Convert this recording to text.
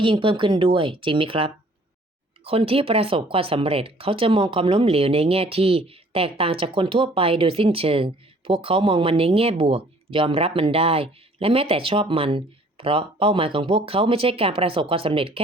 ยิ่งเพิ่มขึ้นด้วย จริงไหมครับ คนที่ประสบความสำเร็จเขาจะมองความล้มเหลวในแง่ที่แตกต่างจากคนทั่วไปโดยสิ้นเชิง พวกเขามองมันในแง่บวก ยอมรับมันได้ และแม้แต่ชอบมัน เพราะเป้าหมายของพวกเขาไม่ใช่การประสบความสำเร็จแค่